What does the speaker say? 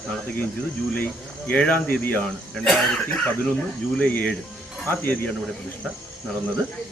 നടത്തുകയും ചെയ്തു. ജൂലൈ 7-ാം തീയതിയാണ്, 2011 ജൂലൈ 7 ആ തീയതിയാണ് ഇവിടെ പ്രതിഷ്ഠ നടന്നത്.